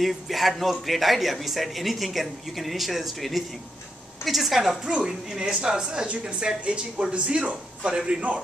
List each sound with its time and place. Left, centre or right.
0.0 s a man's voice: centre